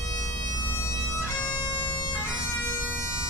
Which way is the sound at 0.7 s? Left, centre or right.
Left.